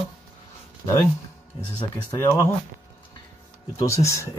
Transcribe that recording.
¿La ven? Es esa que está ahí abajo. Entonces,